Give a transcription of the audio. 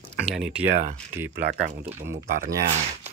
Ya, ini dia di belakang untuk pemutarnya.